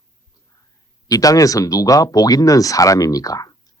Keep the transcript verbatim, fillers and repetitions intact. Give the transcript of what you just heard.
이 땅에서 누가 복 있는 사람입니까?